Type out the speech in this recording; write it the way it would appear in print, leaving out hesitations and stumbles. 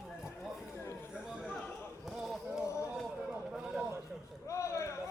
Bravo Ferro, bravo Ferro, bravo.